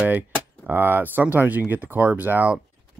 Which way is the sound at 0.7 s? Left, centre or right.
Right.